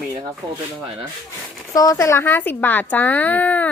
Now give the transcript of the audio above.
มีนะครับโซ่เส้นเท่าไหร่นะ โซ่เส้นละ50 บาทจ้า